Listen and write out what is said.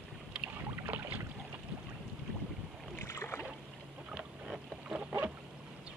(no speech)